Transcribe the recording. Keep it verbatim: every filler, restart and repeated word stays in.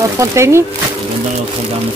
أطفال تاني. عندنا الأطفال ده عامل.